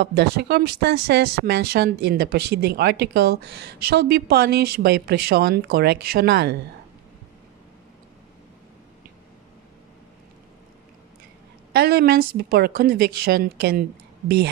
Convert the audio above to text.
Of the circumstances mentioned in the preceding article shall be punished by prisión correccional. Elements before conviction can be